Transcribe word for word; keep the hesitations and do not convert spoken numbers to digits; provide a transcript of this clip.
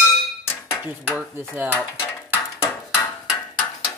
just work this out.